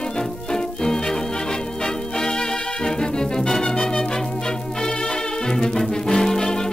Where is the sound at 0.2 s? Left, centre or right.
Centre.